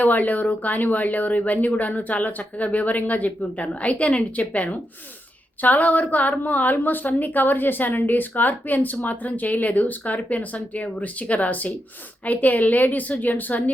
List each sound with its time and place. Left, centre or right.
0.0 s speech: left